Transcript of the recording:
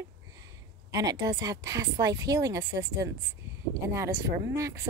And it does have past life healing assistance, and that is for maximum.